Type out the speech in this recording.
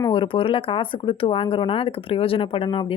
நம்ம ஒரு பொருளை காசு கொடுத்து வாங்குறோன்னா அதுக்கு பிரயோஜனப்படணும் அப்படின்னு.